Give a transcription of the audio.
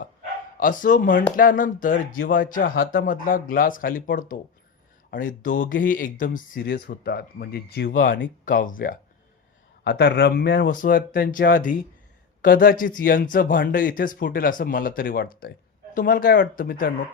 असं म्हटल्यानंतर जीवाच्या हातामधला ग्लास खाली पडतो आणि दोघेही एकदम सिरियस होतात, म्हणजे जीवा आणि काव्या. आता रम्या आणि वसुआत्यांच्या आधी कदाचित यांचं भांडं इथेच फुटेल असं मला तरी वाटतंय. तुम्हाला काय वाटतं मित्रांनो?